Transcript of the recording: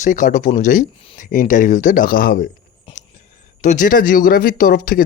সেই cut off অনুযায়ী ইন্টারভিউতে ডাকা হবে। তো যেটা জিওগ্রাফির তরফ থেকে।